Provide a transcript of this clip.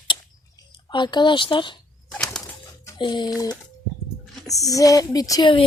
Arkadaşlar, size bir tüyo.